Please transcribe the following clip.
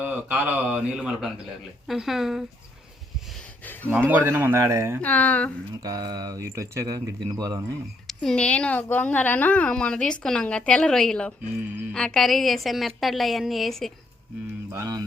కాల నీళ్ళు మలపడానికి వెళ్ళారులే. మా అమ్మ కూడా తినమంది ఆడే. ఇంకా ఇటు వచ్చాక ఇంక తినిపోదామని. నేను గోంగూరను మొన్న తీసుకున్నాం కదా తెల్ల రొయ్యలు, ఆ కర్రీ చేసే మెత్తడ్లు అవన్నీ వేసి. బాగానే ఉంది.